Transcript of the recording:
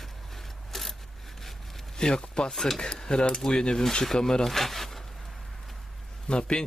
Jak pasek reaguje, nie wiem, czy kamera to na 5.